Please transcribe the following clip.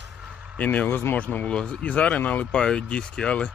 І невозможно було. І зараз налипають диски, але.